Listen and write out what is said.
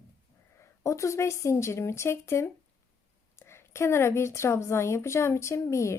35 zincirimi çektim. Kenara bir trabzan yapacağım için 1,